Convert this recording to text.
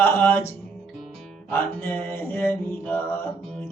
Annem ilacı.